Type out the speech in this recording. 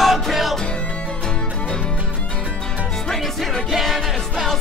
Roadkill. Spring is here again and it smells.